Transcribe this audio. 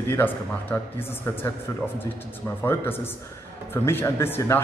das gemacht hat. Dieses Rezept führt offensichtlich zum Erfolg. Das ist für mich ein bisschen nach.